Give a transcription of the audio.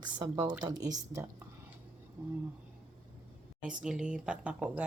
Sabaw tag isda. Guys, gilipat nako, guys.